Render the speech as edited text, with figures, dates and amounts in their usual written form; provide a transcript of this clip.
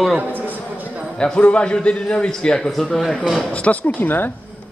Já furt uvážu ty dynamicky, jako co to jako. S tlesknutím, ne?